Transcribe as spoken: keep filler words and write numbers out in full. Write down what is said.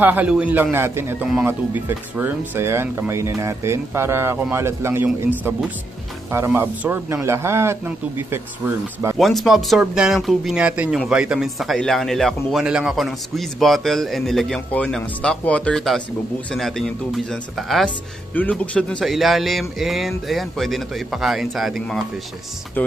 Hahaluin lang natin itong mga Tubifex worms. Ayan, kamay na natin para kumalat lang yung Insta-Boost para ma-absorb ng lahat ng Tubifex worms. Once ma-absorb na ng tubi natin yung vitamins na kailangan nila, kumuha na lang ako ng squeeze bottle and nilagyan ko ng stock water, tapos ibubusan natin yung tubi dyan sa taas. Lulubog siya dun sa ilalim and ayan, pwede na to ipakain sa ating mga fishes. So